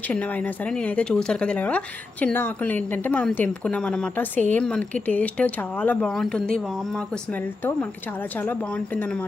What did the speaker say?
చిన్నవైనా సరే. నేనైతే చూసారు కదా, ఇలాగా చిన్న ఆకులు ఏంటంటే మనం తెంపుకున్నాం అనమాట. సేమ్ మనకి టేస్ట్ చాలా బాగుంటుంది. వామాకు స్మెల్తో మనకి చాలా చాలా బాగుంటుంది అనమాట.